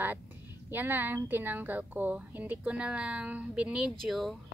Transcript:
Yan lang ang tinanggal ko. Hindi ko na lang binidyo.